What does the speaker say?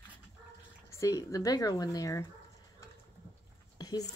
See, the bigger one there, he's